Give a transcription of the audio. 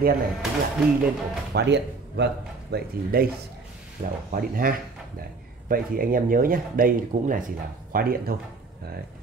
Đen này cũng là đi lên ổ khóa điện. Vâng, vậy thì đây là ổ khóa điện 2. Đấy. Vậy thì anh em nhớ nhé, đây cũng là chỉ là khóa điện thôi. Đấy.